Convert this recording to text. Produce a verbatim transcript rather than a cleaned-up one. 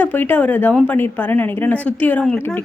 போயிட்டு அவர் தவம் பண்ணியிருப்பாருன்னு நினைக்கிறேன். நான் சுற்றி வர உங்களுக்கு இப்படி.